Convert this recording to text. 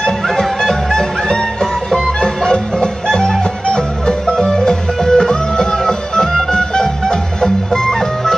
(no speech)